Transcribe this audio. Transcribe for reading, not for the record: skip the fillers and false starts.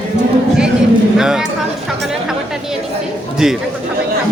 এই যে আমরা এখন সকালের খাবারটা নিয়ে নিচ্ছি। জি। এখন সবাই খাবো।